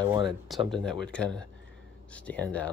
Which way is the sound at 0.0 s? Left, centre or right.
Right.